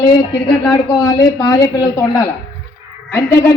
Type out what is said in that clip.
క్రికెట్లు ఆడుకోవాలి, భార్య పిల్లలతో ఉండాలి. అంతేగాని.